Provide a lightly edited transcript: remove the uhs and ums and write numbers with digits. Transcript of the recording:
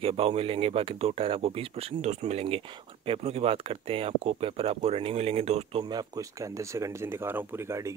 के अबाव मिलेंगे। बाकी दो टायर आपको 20% दोस्तों मिलेंगे। और पेपरों की बात करते हैं, आपको पेपर आपको रनिंग मिलेंगे दोस्तों। मैं आपको इसके अंदर से कंडीशन दिखा रहा हूँ पूरी गाड़ी।